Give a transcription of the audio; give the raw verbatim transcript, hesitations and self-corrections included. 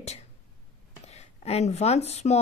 And one small.